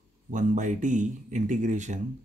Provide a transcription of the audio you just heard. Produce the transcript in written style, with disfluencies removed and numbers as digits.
1 by t integration.